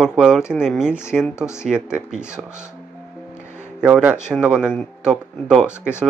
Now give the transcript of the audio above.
Por jugador tiene 1107 pisos. Y ahora yendo con el top 2, que solo